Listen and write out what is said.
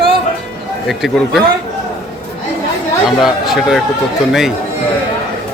একটি গরুকে। আমরা সেটার একটু তথ্য নেই।